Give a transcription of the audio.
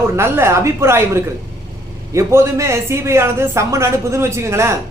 ஒரு நல்ல அபிப்பிராயம் இருக்குது. எப்போதுமே சிபிஐ ஆனது சம்மன் அனுப்புதுன்னு வச்சுக்கோங்களேன்.